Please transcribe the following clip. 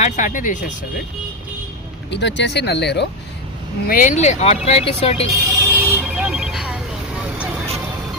ఫ్యాట్ని తీసేస్తుంది. ఇది వచ్చేసి నల్లేరు. మెయిన్లీ ఆర్థరైటిస్ తోటి.